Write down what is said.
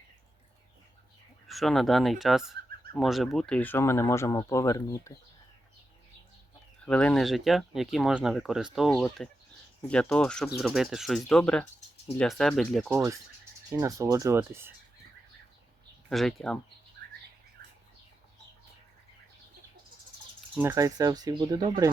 Що на даний час може бути і що ми не можемо повернути. Хвилини життя, які можна використовувати для того, щоб зробити щось добре для себе, для когось і насолоджуватись життям. Нехай все у всіх буде добре.